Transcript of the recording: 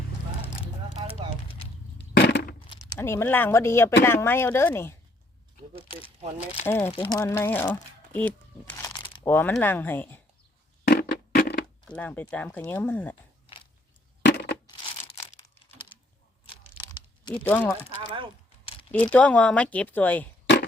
อันนี้มันล้างบ่ดีเอาไปล้างไม้เอาเด้อนี่ เดี๋ยวไปฮอนไหม เออ ไปห้อนไม้เอาอีอ๋อมันล้างให้ล้างไปตามขยืมมันแหละดีตัวงอ ดีตัวงอมาเก็บสวย